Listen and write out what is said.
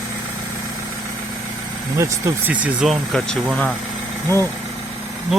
Ну, чи то всесезонка, чи вона. Ну,